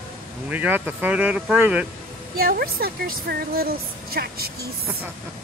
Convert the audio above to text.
And we got the photo to prove it. Yeah, we're suckers for little tchotchkes.